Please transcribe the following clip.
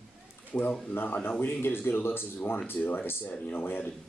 Well, no, we didn't get as good a looks as we wanted to. Like I said, you know, we had to